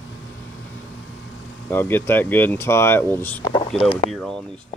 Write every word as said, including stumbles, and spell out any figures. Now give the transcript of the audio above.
I'll get that good and tight. We'll just get over here on these.